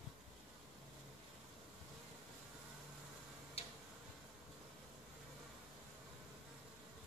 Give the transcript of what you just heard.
(no speech)